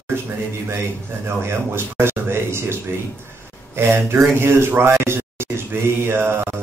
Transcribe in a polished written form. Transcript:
Many of you may know him, was president of AACSB. And during his rise at AACSB,